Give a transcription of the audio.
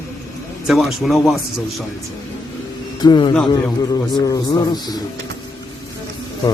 Це ваш, вона у вас залишається. Так, Нате, я вам ось зараз, зараз, зараз. поставлю під руку.